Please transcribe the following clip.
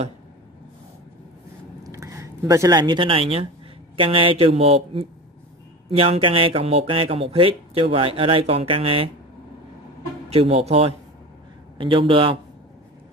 Chúng ta sẽ làm như thế này nhé. Căn E trừ 1 nhân căn E cộng 1, căn E cộng 1 hết. Như vậy ở đây còn căn E trừ 1 thôi. Hình dung được không?